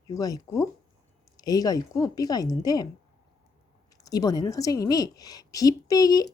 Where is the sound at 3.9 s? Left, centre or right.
Centre.